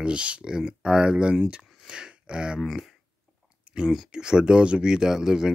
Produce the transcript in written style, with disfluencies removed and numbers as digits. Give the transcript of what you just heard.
In Ireland. And for those of you that live in